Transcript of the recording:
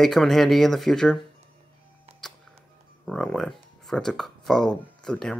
May come in handy in the future. Wrong way. Forgot to follow the damn